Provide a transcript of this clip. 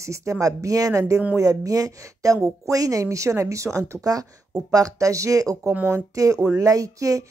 Système ya bien, na ndenge moko ya bien. Ntango okwei na émission na biso, en tout cas opartage, okommente, olike.